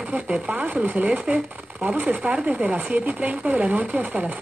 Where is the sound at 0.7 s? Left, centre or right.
Right.